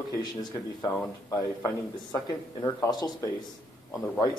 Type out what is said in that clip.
Location is going to be found by finding the second intercostal space on the right